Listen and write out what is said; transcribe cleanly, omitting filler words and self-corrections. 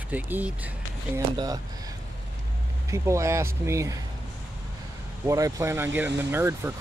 To eat, and people ask me what I plan on getting the nerd for.